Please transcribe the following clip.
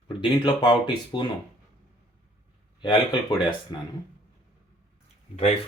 ఇప్పుడు దీంట్లో పావు టీ స్పూను యాలకుల పొడి వేస్తున్నాను. డ్రై.